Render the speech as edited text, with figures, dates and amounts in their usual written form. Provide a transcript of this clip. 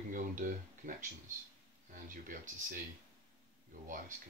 You can go under connections and you'll be able to see your wireless.